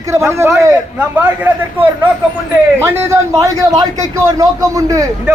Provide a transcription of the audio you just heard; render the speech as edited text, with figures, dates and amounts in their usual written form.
இருக்கிற மனிதர்களே, நாம் வாழ்கிறதற்கு ஒரு நோக்கம் உண்டு. மனிதன் வாழ்கிற வாழ்க்கைக்கு ஒரு நோக்கம் உண்டு. இந்த.